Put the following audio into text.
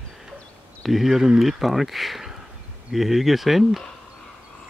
Die hier im Wildparkgehege sind.